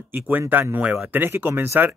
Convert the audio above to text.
y cuenta nueva. Tenés que comenzar.